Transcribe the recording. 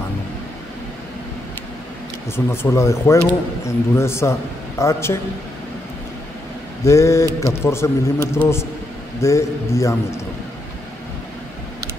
Mano. Es una suela de juego en dureza H de 14 milímetros de diámetro.